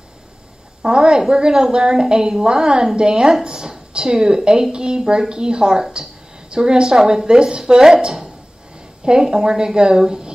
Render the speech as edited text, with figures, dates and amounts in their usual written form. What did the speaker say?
All right, we're going to learn a line dance to Achy Breaky Heart. So we're going to start with this foot, okay, and we're going to go